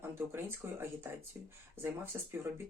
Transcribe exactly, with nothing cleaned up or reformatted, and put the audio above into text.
Антиукраїнською агітацією займався співробітник.